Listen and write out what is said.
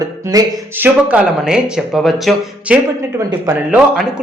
శుభకాలం అనే చెప్పవచ్చు. చేపట్టినటువంటి పనుల్లో అనుకూల.